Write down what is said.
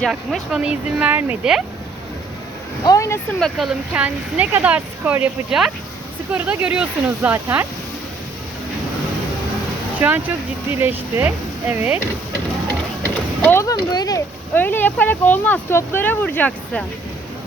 Oynayacakmış. Bana izin vermedi. Oynasın bakalım kendisi ne kadar skor yapacak. Skoru da görüyorsunuz zaten. Şu an çok ciddileşti. Evet. Oğlum böyle öyle yaparak olmaz. Toplara vuracaksın.